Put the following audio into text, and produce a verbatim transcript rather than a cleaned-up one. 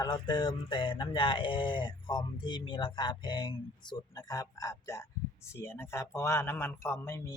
เราเติมแต่น้ำยาแอร์คอมที่มีราคาแพงสุดนะครับ อาจจะเสียนะครับ เพราะว่าน้ำมันคอมไม่มี